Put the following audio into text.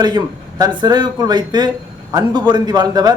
தன் சிறகுக்குள் வைத்து அன்பு பொருந்தி வாழ்ந்தவர்.